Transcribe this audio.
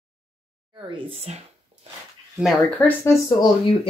Aries. Merry Christmas to all you.